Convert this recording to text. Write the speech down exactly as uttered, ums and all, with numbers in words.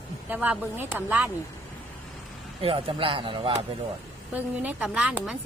แต่ว่าเบิ่งในตำรานี่ เออเอาจำล่าน่ะละว่าไปโลด เบิ่งอยู่ในตำรานี่มัน